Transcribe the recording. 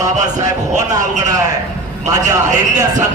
बाबासाहेब होणं अवघड आहे. माझ्या अहिल्यासारखं.